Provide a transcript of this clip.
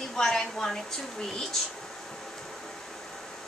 What I wanted to reach.